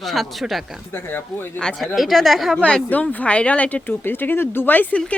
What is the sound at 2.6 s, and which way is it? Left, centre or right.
Speech, centre.